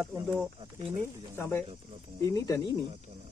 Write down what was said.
Untuk ini sampai ini dan ini.